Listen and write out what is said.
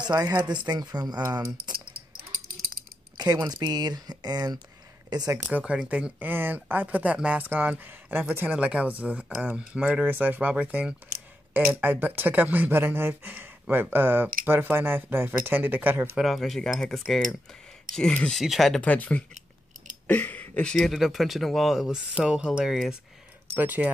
So I had this thing from K1 Speed, and it's like a go-karting thing, and I put that mask on, and I pretended like I was a murderer slash robber thing, and I took out my butter knife, my butterfly knife, and I pretended to cut her foot off, and she got hecka scared. She tried to punch me, and she ended up punching a wall. It was so hilarious. But yeah.